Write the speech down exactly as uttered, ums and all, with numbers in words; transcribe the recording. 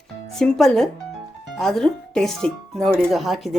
Simple ಆದರೂ tasty. ನೋಡಿ, ಇದು ಹಾಕಿದ್ದೀನಿ.